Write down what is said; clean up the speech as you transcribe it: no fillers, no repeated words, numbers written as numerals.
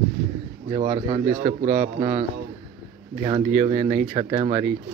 जवार खान भी इस पर पूरा अपना ध्यान दिए हुए हैं। नई छत है हमारी।